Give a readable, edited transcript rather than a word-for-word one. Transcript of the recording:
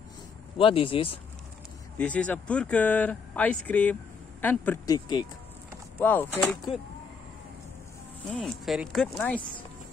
What this is? This is a burger, ice cream, and birthday cake. Wow, very good. Very good, nice.